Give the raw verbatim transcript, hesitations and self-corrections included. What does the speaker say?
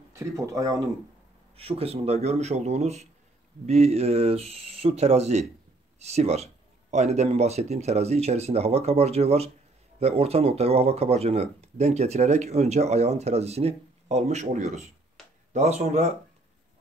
Tripod ayağının şu kısmında görmüş olduğunuz bir e, su terazisi var. Aynı demin bahsettiğim terazi, içerisinde hava kabarcığı var ve orta noktaya o hava kabarcığını denk getirerek önce ayağın terazisini almış oluyoruz. Daha sonra